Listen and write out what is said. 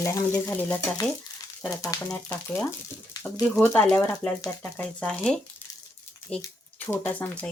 म्हणजे झालेलाच आहे. तर आता आपण यात टाकूया. अगदी होत आल्यावर आपल्याला त्यात टाकायचं आहे एक छोटा चमचा.